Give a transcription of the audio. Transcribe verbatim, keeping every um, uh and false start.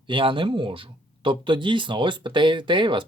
Я не можу. Тобто, дійсно, ось Тейвас.